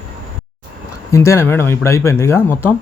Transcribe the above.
ఇంతేనా మేడం? ఇప్పుడు అయిపోయింది ఇక మొత్తం?